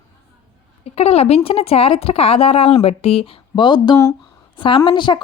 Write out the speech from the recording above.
ఇక్కడ లభించిన చారిత్రక ఆధారాలను బట్టి బౌద్ధం సామాన్య శకం.